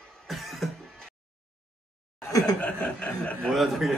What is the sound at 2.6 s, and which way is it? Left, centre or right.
Speech, left.